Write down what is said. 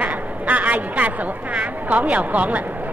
阿二家嫂，講又講啦。